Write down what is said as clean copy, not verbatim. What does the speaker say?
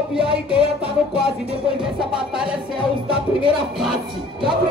E a ideia tá no quase. Depois dessa batalha, cê é os da primeira fase.